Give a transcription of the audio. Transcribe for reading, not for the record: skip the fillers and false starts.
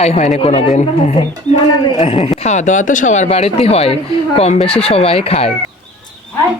হয়নি কোনোদিন। খাওয়া দাওয়া তো সবার বাড়িতেই হয়, কম বেশি সবাই খায়।